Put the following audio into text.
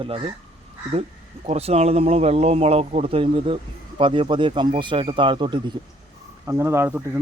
അല്ലാതെ ഇത് കുറച്ച് നാൾ നമ്മൾ വെള്ളവും വളമൊക്കെ കൊടുത്തു കഴിയുമ്പോൾ ഇത് പതിയെ പതിയെ കമ്പോസ്റ്റായിട്ട് താഴത്തോട്ടിരിക്കും. അങ്ങനെ താഴത്തോട്ടിരുന്ന്.